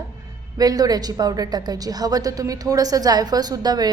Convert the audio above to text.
वेलदोड्याची powder टाकायची. हवं तर तुम्ही थोडंसं जायफळसुद्धा.